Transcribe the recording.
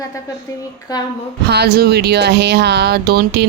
आता करते मी काम. हा जो व्हिडिओ आहे हा 2-3.